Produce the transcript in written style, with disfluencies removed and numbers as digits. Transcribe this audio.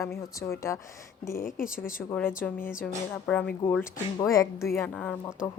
আমি হচ্ছে ওইটা দিয়ে কিছু কিছু করে জমিয়ে জমিয়ে তারপর আমি গোল্ড কিনবো 1-2 আনার মতো।